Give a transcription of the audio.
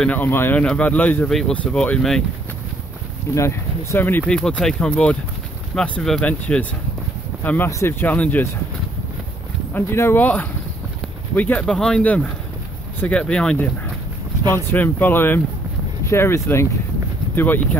Doing it on my own. I've had loads of people supporting me. You know, so many people take on board massive adventures and massive challenges. And you know what? We get behind them. So get behind him. Sponsor him, follow him, share his link, do what you can.